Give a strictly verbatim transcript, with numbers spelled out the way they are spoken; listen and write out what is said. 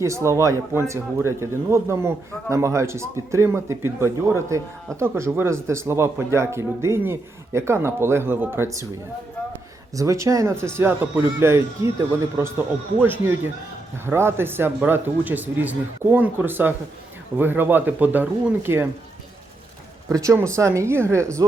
Слова японці говорять один одному, намагаючись підтримати, підбадьорити, а також виразити слова подяки людині, яка наполегливо працює. Звичайно, це свято полюбляють діти, вони просто обожнюють гратися, брати участь в різних конкурсах, вигравати подарунки. Причому самі ігри.